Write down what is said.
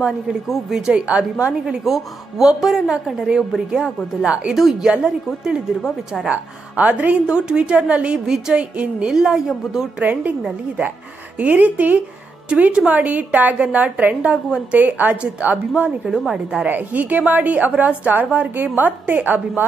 ಅಭಿಮಾನಿಗಳಿಗೂ ವಿಜಯ್ ಅಭಿಮಾನಿಗಳಿಗೂ ಒಬ್ಬರನ್ನ ಕಂಡರೆ ಒಬ್ಬರಿಗೆ ಆಗೋದಿಲ್ಲ. ಇದು ಎಲ್ಲರಿಗೂ ತಿಳಿದಿರುವ ವಿಚಾರ. ಆದರೆ ಇಂದು ಟ್ವಿಟರ್ನಲ್ಲಿ ವಿಜಯ್ ಇನ್ನಿಲ್ಲ ಎಂಬುದು ಟ್ರೆಂಡಿಂಗ್ನಲ್ಲಿ ಇದೆ. ಈ ರೀತಿ ಟ್ವೀಟ್ ಮಾಡಿ ಟ್ಯಾಗ್ ಅನ್ನ ಟ್ರೆಂಡ್ ಆಗುವಂತೆ ಅಜಿತ್ ಅಭಿಮಾನಿಗಳು ಮಾಡಿದ್ದಾರೆ. ಹೀಗೆ ಮಾಡಿ ಅವರ ಸ್ಟಾರ್ ವಾರ್ಗೆ ಮತ್ತೆ ಅಭಿಮಾನಿ.